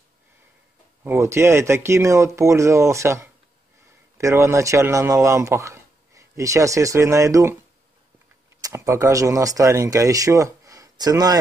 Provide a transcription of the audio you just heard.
Вот, я и такими вот пользовался первоначально на лампах. И сейчас, если найду, покажу на старенькое еще. Цена.